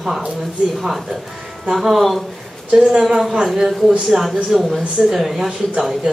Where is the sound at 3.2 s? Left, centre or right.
Centre.